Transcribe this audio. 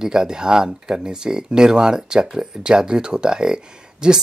का ध्यान करने से निर्वाण चक्र जागृत होता है, जिस।